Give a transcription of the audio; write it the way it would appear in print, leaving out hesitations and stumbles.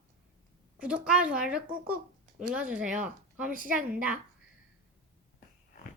구독과 좋아요를 꾹꾹 눌러주세요. 그럼 시작입니다.